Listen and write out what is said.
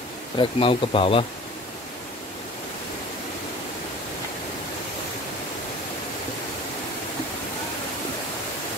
Trek mau ke bawah.